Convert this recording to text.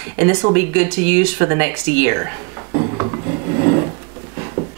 And this will be good to use for the next year.